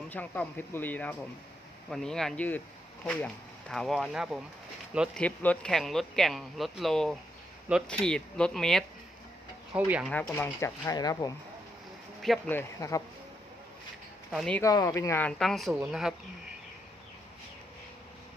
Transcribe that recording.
ช่างต้อมเพชรบุรีนะครับผม วันนี้งานยืดข้อเหวี่ยงถาวรนะครับผม รถทิปรถแข่ง รถแก่ง รถโล รถขีด รถเมตร ข้อเหวี่ยงนะครับกำลังจัดให้นะครับผม เพียบเลยนะครับ ตอนนี้ก็เป็นงานตั้งศูนย์นะครับ